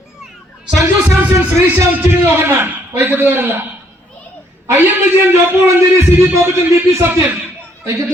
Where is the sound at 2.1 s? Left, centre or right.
Right.